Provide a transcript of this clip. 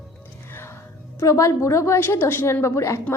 প্রবাল বুড়ো বয়সে দশাননবাবুর একমাত্র।